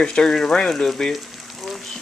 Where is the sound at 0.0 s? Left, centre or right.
Centre.